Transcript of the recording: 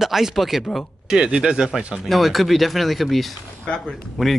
The ice bucket, bro. Shit, dude, that's definitely something. No, it could be, definitely could be. Backwards. We need.